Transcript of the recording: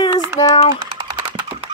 Is now.